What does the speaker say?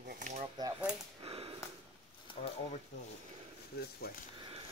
More up that way or over to this way?